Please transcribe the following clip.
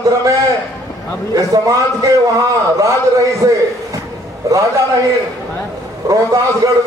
में इस समाज के वहां राज रही से राजा नहीं रोहतासगढ़।